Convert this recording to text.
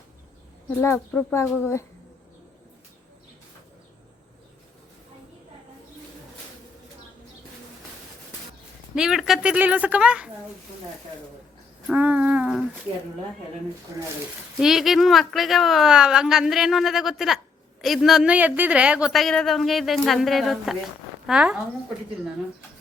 ಎಲ್ಲ ಅಪರೂಪ ಆಗೋಗವೆ. ನೀವು ಹಿಡ್ಕತ್ತಿರ್ಲಿಲ್ಲ ಸುಖಮ್ಮ? ಹಾಂ, ಈಗಿನ ಮಕ್ಳಿಗೆ ಹಂಗಂದ್ರೇನು ಅನ್ನೋದೇ ಗೊತ್ತಿಲ್ಲ. ಇದನ್ನೊಂದು ಎದ್ದಿದ್ರೆ ಗೊತ್ತಾಗಿರೋದು ಅವ್ನಿಗೆ, ಇದು ಹಂಗಂದ್ರೆ ಏನು ಅಂತ. ಹಾಂ. ಅವನು ಕೊಟ್ಟಿದ್ದೀನಿ ನಾನು.